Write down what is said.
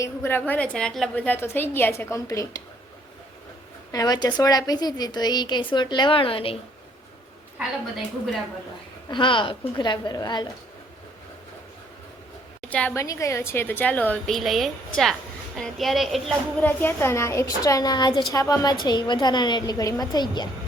ઘૂઘરા ભરે છે ને આટલા બધા તો થઈ ગયા છે કમ્પ્લીટ. અને વચ્ચે સોડા પીધી હતી તો એ કંઈ સોટ લેવાનો નહીં. હાલો બધા ઘૂઘરા ભરવા. હા, ઘૂઘરા ભરવા હાલો. ચા બની ગયો છે તો ચાલો હવે પી લઈએ ચા. અને ત્યારે એટલા ઘૂઘરા થયા હતા અને આ એક્સ્ટ્રાના આ જે છાપામાં છે એ વધારાના એટલી ઘડીમાં થઈ ગયા.